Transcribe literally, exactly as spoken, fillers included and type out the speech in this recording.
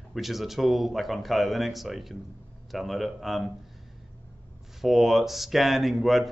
which is a tool like on Kali Linux, so you can download it, um, for scanning WordPress.